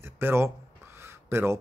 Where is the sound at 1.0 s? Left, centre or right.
Right.